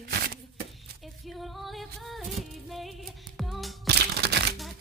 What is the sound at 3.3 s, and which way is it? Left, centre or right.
Music, centre.